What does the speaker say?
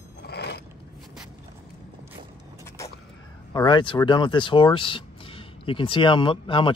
All right, so we're done with this horse. You can see how much